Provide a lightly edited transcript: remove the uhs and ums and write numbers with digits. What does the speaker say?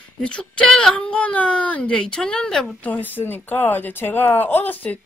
이제 축제를 한 거는 이제 2000년대부터 했으니까 이제 제가 어렸을